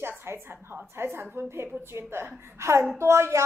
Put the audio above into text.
下财产哈，财产分配不均的很多。